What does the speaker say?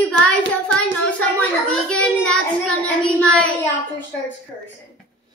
You guys, if I know someone vegan, that's gonna be my after starts cursing.